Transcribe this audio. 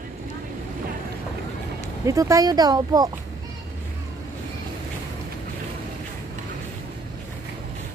Dito tayo daw, upo.